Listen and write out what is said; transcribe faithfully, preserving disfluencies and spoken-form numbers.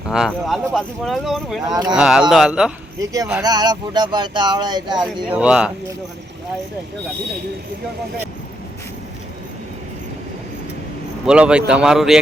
હા. હાલ તો પાછી ફોન હાલ દો. હા, હાલ દો, હાલ દો. એ કે મને હારા ફોટા પાડતા આવડે એટલે હાલ દીધો. વાહ. બોલો ભાઈ, તમારું.